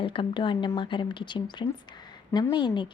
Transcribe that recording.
Welcome to Annam Aakaram kitchen friends. நம்ம இன்றைக்கி